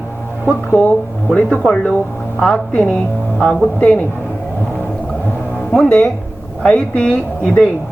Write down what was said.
ಕುತ್ಕೋ, ಕುಳಿತುಕೊಳ್ಳು. ಆಗ್ತೀನಿ, ಆಗುತ್ತೇನೆ. ಮುಂದೆ ಐತಿ, ಇದೆ.